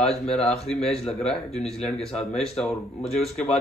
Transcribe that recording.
आज मेरा आखिरी मैच लग रहा है जो न्यूजीलैंड के साथ मैच था, और मुझे उसके बाद।